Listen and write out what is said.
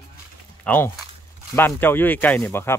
เอ้า บ้านเจ้าอยู่ใกล้ๆ นี่บ่ครับ